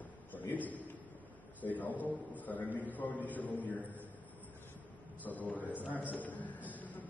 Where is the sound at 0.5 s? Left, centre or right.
Left.